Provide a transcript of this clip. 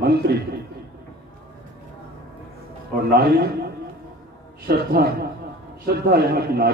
मंत्री है। और नारी श्रद्धा, श्रद्धा यहाँ की नारी।